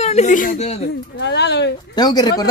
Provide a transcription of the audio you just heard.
Tengo que recordar.